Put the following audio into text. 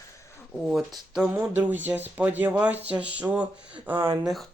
От, тому, друзі, сподіваюся, що ніхто.